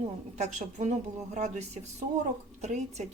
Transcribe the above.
Так, щоб воно було градусів 40-30.